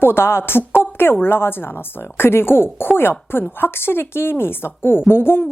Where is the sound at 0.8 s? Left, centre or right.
Left.